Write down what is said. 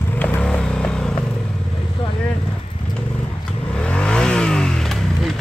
É isso aí.